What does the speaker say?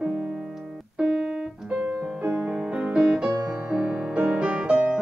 (no speech)